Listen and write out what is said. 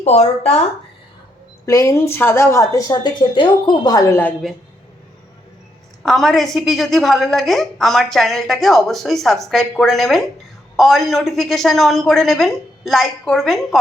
পরোটা, plane সাদা ভাতের সাথে খেতেও খুব ভালো লাগবে। আমার রেসিপি যদি ভালো লাগে, আমার চ্যানেলটাকে অবশ্যই সাবস্ক্রাইব করে নেবেন, all notification on করে নেবেন, লাইক করবেন।